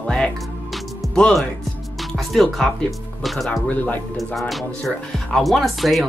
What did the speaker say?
Black, but I still copped it because I really like the design on the shirt. I want to say